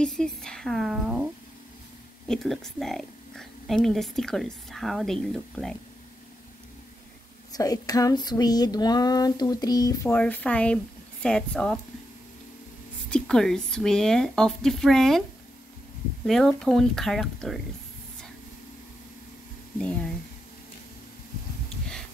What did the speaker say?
This is how it looks like. I mean the stickers, how they look like. So it comes with 1, 2, 3, 4, 5 sets of stickers of different little pony characters. There.